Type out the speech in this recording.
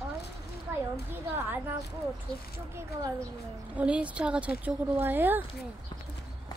어린이가 여기가 안 하고 저쪽에 가는 거예요. 어린이집 차가 저쪽으로 와요? 네.